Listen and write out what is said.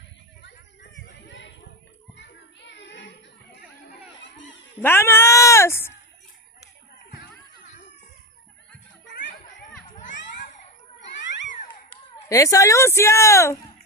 ¡Vamos! ¡Eso, Lucio!